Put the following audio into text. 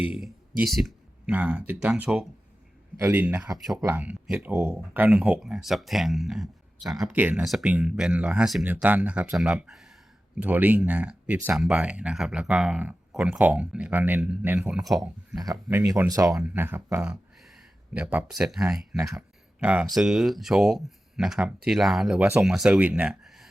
20 มาติดตั้งโช้ค Öhlins นะครับโช้คหลัง HO 916 นะ sub tank นะสั่งอัปเกรดนะสปริงเป็น 150 นิวตันนะครับสำหรับ touring นะปีบ3ใบนะครับ แล้วก็ขนของเนี่ยก็เน้นเน้นขนของนะครับ ไม่มีคนซ้อนนะครับ ก็ เดี๋ยวปรับเซตให้นะครับ ซื้อโช้คนะครับที่ร้านหรือว่าส่งมา service เนี่ย